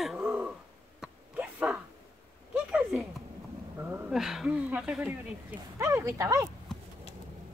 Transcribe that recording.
Oh, che fa? Che cos'è? Oh. Guarda con le orecchie. Vai questa, vai.